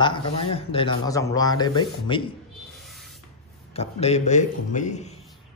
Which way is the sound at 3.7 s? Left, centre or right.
Centre.